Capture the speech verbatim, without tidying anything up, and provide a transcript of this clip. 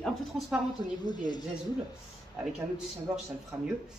Un peu transparente au niveau des, des azouls. Avec un autre soutien-gorge, ça le fera mieux.